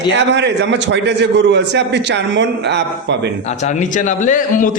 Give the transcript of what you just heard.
Average আমার 6টা যে গরু আছে আপনি 4 মণ আপ পাবেন। আচ্ছা, আর নিচে নামলে।